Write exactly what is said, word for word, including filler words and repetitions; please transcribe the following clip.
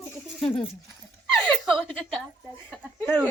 ও বলছে থাক, থাক, থাক।